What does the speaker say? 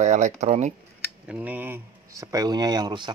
Elektronik. Ini CPU-nya yang rusak.